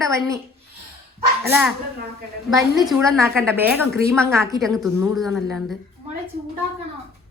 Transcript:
Bunny അല്ല, bunny ചൂടൊന്നാക്കണ്ട, വേഗം cream അങ്ങ് ആക്കിയിട്ട് അങ്ങ് തിന്നൂടുക എന്നല്ലാണ്ട്. മോളെ ചൂടാക്കണോ?